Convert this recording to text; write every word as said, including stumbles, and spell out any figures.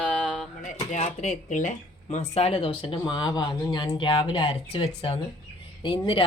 നമ്മുടെ രാത്രിക്കുള്ള മസാല ദോശന്റെ മാവാണ് ഞാൻ രാവിലെ അരച്ച് വെച്ചതാണ്. ഇന്ന്.